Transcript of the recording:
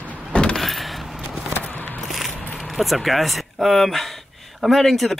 What's up, guys? I'm heading to the